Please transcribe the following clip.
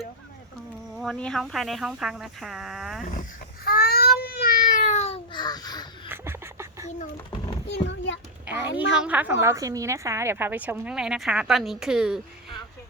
โอ้นี่ห้องภายในห้องพักนะคะ ห้องมา พี่น้องพี่น้องอยาก นี่ห้องพักของเราคืนนี้นะคะ เดี๋ยวพาไปชมข้างในนะคะ ตอนนี้คือ